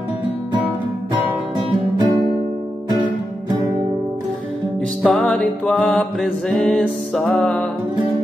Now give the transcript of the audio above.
Estar em tua presença.